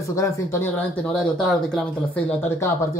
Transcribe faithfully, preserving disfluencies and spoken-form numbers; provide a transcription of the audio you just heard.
Su gran sintonía, claramente en horario tarde, claramente a las seis de la tarde, cada partido.